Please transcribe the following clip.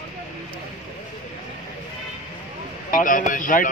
Right.